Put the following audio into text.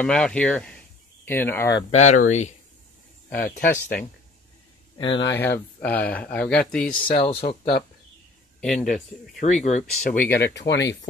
I'm out here in our battery testing, and I've got these cells hooked up into three groups, so we get a 24.